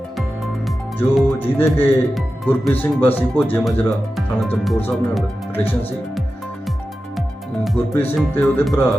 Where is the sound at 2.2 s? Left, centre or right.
Centre.